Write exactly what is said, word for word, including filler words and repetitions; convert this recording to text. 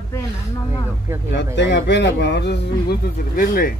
Pena, no, no. No tenga pena, para nosotros es un gusto servirle.